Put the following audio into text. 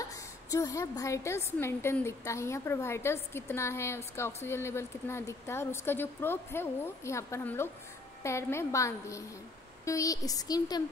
जो है vitals maintain दिखता है। यहाँ पर वाइटल्स कितना है, उसका ऑक्सीजन लेवल कितना दिखता है और उसका जो प्रोब है वो यहाँ पर हम लोग पैर में बांध दिए हैं। जो ये स्किन।